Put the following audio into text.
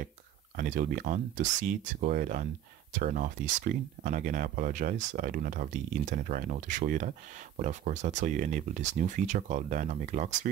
And it will be on. To see it, go ahead and turn off the screen. And again, I apologize, I do not have the internet right now to show you that, but of course that's how you enable this new feature called dynamic lock screen.